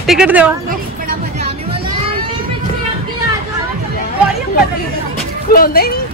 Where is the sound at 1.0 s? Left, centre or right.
Centre.